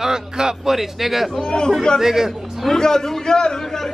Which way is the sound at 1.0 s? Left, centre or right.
Centre.